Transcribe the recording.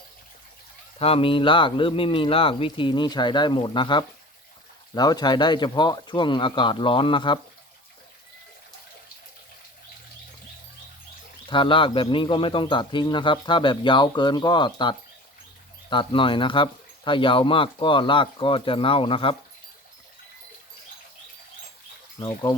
ถ้ามีรากหรือไม่มีรากวิธีนี้ใช้ได้หมดนะครับ แล้วใช้ได้เฉพาะช่วงอากาศร้อนนะครับ ถ้ารากแบบนี้ก็ไม่ต้องตัดทิ้งนะครับ ถ้าแบบยาวเกินก็ตัดหน่อยนะครับ ถ้ายาวมากก็รากก็จะเน่านะครับ เราก็